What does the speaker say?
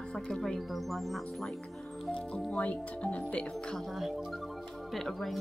That's like a rainbow one. That's like a white and a bit of colour, bit of rainbow.